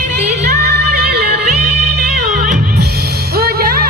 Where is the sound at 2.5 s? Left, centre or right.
Right.